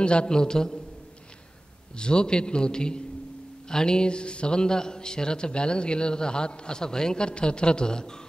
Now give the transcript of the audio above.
जात नव्हतं, झोप येत नव्हती आणि सबंध शरीराचं बॅलन्स गेलेलं होतं. हात असा भयंकर थरथरत होता.